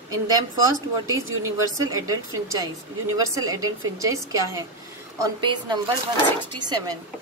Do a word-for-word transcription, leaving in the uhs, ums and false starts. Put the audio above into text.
In them first, what is universal adult franchise? Universal adult franchise क्या है? On page number one sixty-seven.